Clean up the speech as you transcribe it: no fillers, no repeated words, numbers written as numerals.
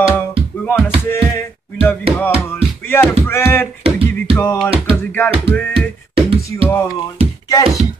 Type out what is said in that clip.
We wanna say we love you all. We are afraid to give you call, 'cause we gotta pray. We miss you all. Keshi.